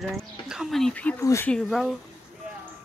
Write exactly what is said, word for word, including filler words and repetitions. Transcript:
Look how many people's here, bro.